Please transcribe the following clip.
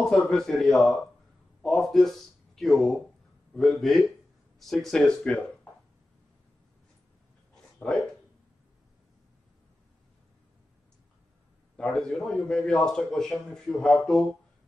Surface area of this cube will be 6a square, right? That is, you may be asked a question if you have to